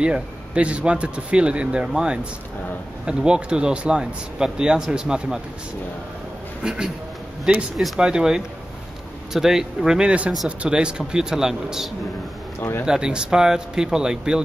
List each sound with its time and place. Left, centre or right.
0.0 s speech: centre
6.6 s speech: centre
7.7 s speech: centre
8.0 s speech: centre
12.5 s a man's voice: left
12.8 s speech: centre